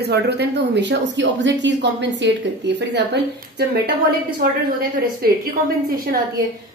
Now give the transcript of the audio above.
Disorder होते हैं तो हमेशा उसकी ऑपोजिट चीज कॉम्पेंसेट करती है। फॉर एग्जांपल जब मेटाबॉलिक डिसऑर्डर्स होते हैं तो रेस्पिरेटरी कॉम्पेंसेशन आती है।